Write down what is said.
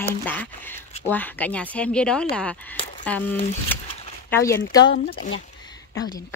Đã qua cả nhà xem dưới đó là rau dền cơm đó cả nhà, rau dền.